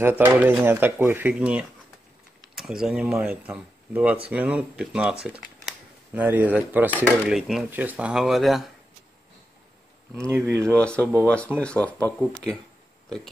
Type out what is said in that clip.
Изготовление такой фигни занимает там 20 минут, 15 нарезать, просверлить. Но, честно говоря, не вижу особого смысла в покупке таких.